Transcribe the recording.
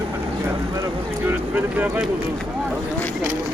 Merhaba. Bir görüntü benim bir kayboldu.